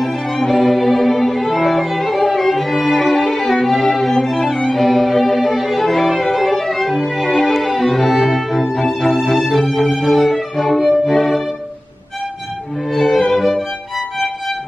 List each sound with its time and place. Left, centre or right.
0.0 s violin: centre
3.6 s music: centre
11.1 s violin: centre
12.9 s music: centre